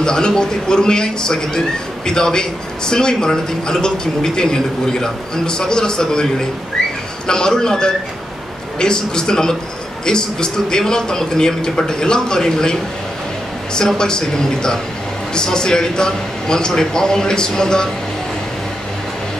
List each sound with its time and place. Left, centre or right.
0.0 s a man's voice: centre
7.2 s a man's voice: centre
13.9 s a man's voice: centre